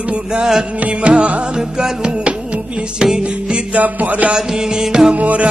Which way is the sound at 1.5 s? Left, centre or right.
Centre.